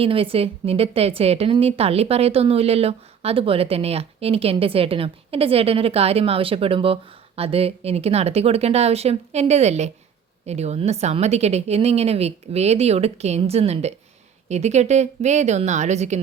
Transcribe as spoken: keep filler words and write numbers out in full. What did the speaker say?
എന്ന് വെച്ച് നിന്റെ ചേട്ടനെ നീ തള്ളി പറയത്തൊന്നുമില്ലല്ലോ. അതുപോലെ തന്നെയാ എനിക്ക് എന്റെ ചേട്ടനും. എന്റെ ചേട്ടനൊരു കാര്യം ആവശ്യപ്പെടുമ്പോൾ അത് എനിക്ക് നടത്തി കൊടുക്കേണ്ട ആവശ്യം എന്റേതല്ലേ? എടി ഒന്ന് സമ്മതിക്കടി എന്നിങ്ങനെ വേദിയോട് കെഞ്ചുന്നുണ്ട്. ഇത് കേട്ട് വേദ ഒന്ന് ആലോചിക്കുന്നു.